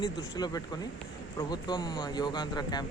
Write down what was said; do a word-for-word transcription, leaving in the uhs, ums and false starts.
దృష్టిలో పెట్టుకొని ప్రభుత్వం యోగాంధ్ర క్యాంప్.